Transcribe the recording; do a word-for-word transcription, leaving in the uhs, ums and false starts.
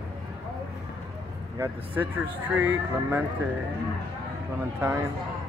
You got the citrus tree, Clemente, Clementine.